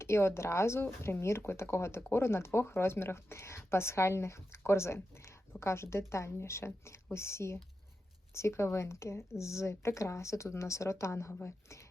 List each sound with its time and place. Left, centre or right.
0.0 s speech: left